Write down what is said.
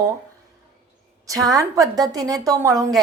छान पद्धतीने तो मळून घ्यायचा.